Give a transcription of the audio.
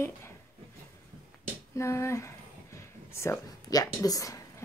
8, 9. So yeah, this.